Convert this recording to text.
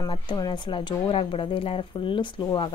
ಮತ್ತೆ ಒಂದೊಂದು ಸಲ ಜೋರಾಗಿ ಬಿಡೋದು, ಇಲ್ಲಾಂದರೆ ಫುಲ್ಲು ಸ್ಲೋ ಆಗುತ್ತೆ.